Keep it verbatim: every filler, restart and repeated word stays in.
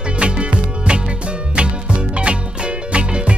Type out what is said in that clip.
(no speech)